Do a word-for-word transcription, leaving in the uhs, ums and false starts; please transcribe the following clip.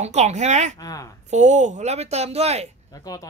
องกล่องใช่ไหม อ่า full แล้วไปเติมด้วย แล้วก็ตอน